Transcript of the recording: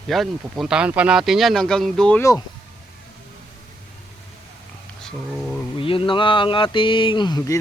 Yan, pupuntahan pa natin yan hanggang dulo. So, yun na nga ang ating